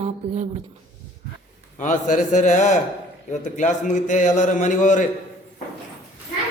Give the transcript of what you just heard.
ಅಪ್ಪಗೆ ಹೇಳ್ಬಿಡ್ತೀನಿ. ಹಾಂ, ಸರಿ ಸರಿ, ಇವತ್ತು ಕ್ಲಾಸ್ ಮುಗಿತೆ, ಎಲ್ಲರೂ ಮನೆಗೆ ಹೋಗ್ರಿ.